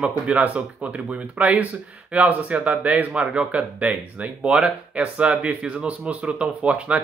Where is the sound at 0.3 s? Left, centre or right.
Right.